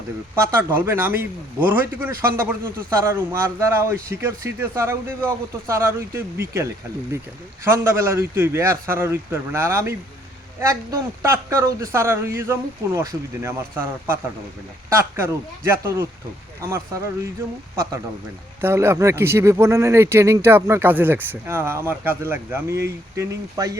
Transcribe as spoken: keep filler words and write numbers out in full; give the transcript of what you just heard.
দেবে, পাতা ঢলবে না। আমি ভোর হইতে কোনো সন্ধ্যা পর্যন্ত চারা রুম। আর যারা ওই শিকার সিটে চারা উঠেবে অগত চারা রুইতে বিকেলে খালি, বিকেলে। সন্ধ্যাবেলা রুইতে হইবে, আর চারা রুইতে পারবে না। আর আমি একদম টাটকা রোদে চারা রুইয়ে যাবো, কোনো অসুবিধা নেই, আমার চারার পাতা ডলবে না। টাটকা রোদ, যত রোদ হোক আমার চারা রুইয়ে যাবো, পাতা ডলবে না। তাহলে আপনার কৃষি বিপণনের এই ট্রেনিংটা আপনার কাজে লাগছে? হ্যাঁ, আমার কাজে লাগছে। আমি এই ট্রেনিং পাই।